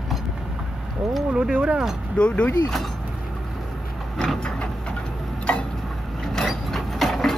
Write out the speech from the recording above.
Oh, loader dah. Dua biji.